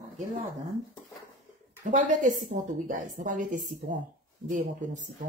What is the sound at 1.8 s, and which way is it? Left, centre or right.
A woman's voice, right.